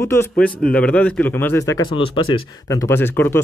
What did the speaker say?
Pues la verdad es que lo que más destaca son los pases, tanto pases cortos.